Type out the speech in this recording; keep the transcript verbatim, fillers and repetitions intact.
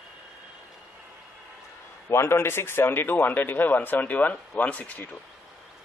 One twenty six, seventy two, one thirty five, one seventy one, one sixty two.